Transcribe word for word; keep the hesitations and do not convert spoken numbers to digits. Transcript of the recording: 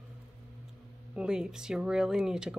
Leaves, you really need to go.